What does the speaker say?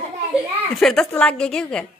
फिर दस्त लाग गए क्या?